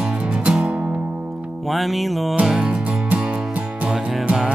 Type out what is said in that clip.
Why me, Lord? What have I